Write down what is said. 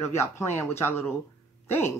Of y'all playing with y'all little thing.